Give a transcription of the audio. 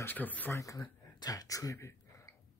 Jessica Franklin, Tye Tribbett.